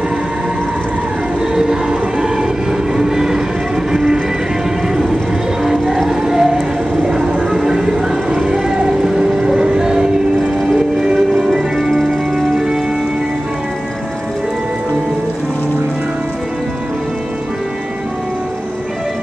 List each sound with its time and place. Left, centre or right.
1.5 s music: centre
5.6 s music: centre
6.0 s a sound: centre
7.4 s music: centre
8.4 s a sound: centre
11.5 s organ: centre